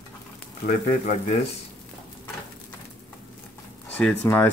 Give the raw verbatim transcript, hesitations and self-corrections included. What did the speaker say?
Flip it like this. See, it's nice.